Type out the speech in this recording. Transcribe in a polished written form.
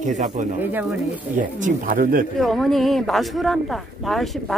계좌번호. 계좌번호 있어요. 예, 지금 바로 넣어. 그 어머니 마술한다.